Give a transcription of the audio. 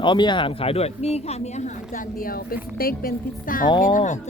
อ๋อมีอาหารขายด้วย มีค่ะ มีอาหารจานเดียว เป็นสเต็ก เป็นพิซซ่า อ๋อ เป็นอาหาร